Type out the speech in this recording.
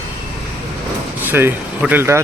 সেই হোটেলটা।